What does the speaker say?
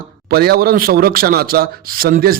पर्यावरण संरक्षणाचा संदेश.